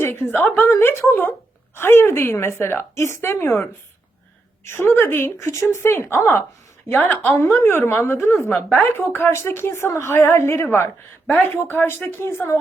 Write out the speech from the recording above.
Diyeceksiniz. Abi bana net olun. Hayır değil mesela. İstemiyoruz. Şunu da deyin, küçümseyin ama yani anlamıyorum, anladınız mı? Belki o karşıdaki insanın hayalleri var. Belki o karşıdaki insan o